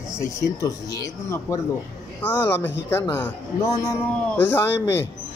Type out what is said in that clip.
610, no me acuerdo. Ah, la mexicana. No, no, no. Es AM.